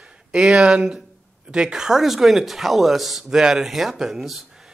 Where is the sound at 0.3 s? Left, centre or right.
Centre.